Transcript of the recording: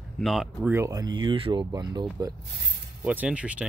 Not real unusual bundle, but what's interesting.